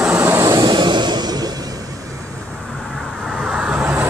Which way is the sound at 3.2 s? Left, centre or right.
Centre.